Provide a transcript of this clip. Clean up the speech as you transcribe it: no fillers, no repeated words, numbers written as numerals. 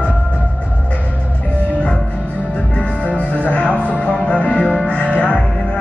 If you look into the distance, there's a house upon the hill, guiding.